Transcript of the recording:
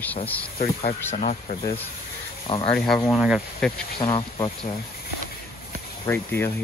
So that's 35% off for this. I already have one. I got 50% off, but great deal here.